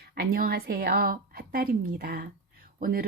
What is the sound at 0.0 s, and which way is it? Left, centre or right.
A woman's voice, right.